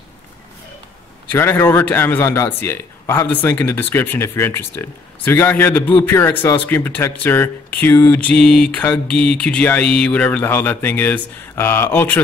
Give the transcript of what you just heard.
So you gotta head over to Amazon.ca. I'll have this link in the description if you're interested. So we got here the Blupure XL Screen Protector, QG, QGIE, whatever the hell that thing is, Ultra